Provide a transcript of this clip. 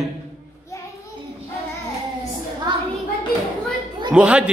مهدد.